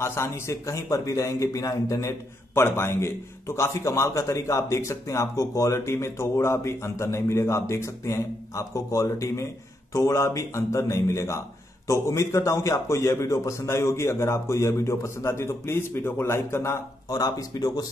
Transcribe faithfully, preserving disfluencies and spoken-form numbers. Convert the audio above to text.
आसानी से कहीं पर भी रहेंगे बिना इंटरनेट पढ़ पाएंगे। तो काफी कमाल का तरीका आप देख सकते हैं, आपको क्वालिटी में थोड़ा भी अंतर नहीं मिलेगा। आप देख सकते हैं आपको क्वालिटी में थोड़ा भी अंतर नहीं मिलेगा। तो उम्मीद करता हूं कि आपको यह वीडियो पसंद आई होगी। अगर आपको यह वीडियो पसंद आती है तो प्लीज वीडियो को लाइक करना और आप इस वीडियो को।